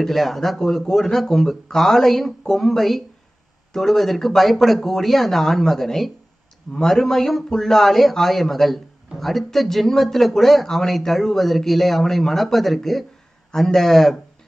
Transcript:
இருக்குல்ல, அதான் கோடுனா கொம்பு. காளையின் கொம்பை தொடுவதற்கு பயப்படக்கூடிய அந்த ஆண்மகனை மறுமையும் புல்லாலே ஆயமகள், அடுத்த ஜென்மத்துல கூட அவனை தழுவுவதற்கு இல்லை அவனை மணப்பதற்கு அந்த